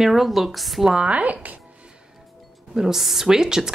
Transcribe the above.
Mirror looks like. Little switch. It's